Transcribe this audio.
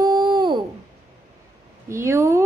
U.